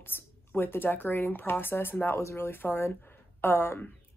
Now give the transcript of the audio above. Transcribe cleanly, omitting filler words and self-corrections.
With the decorating process, and that was really fun.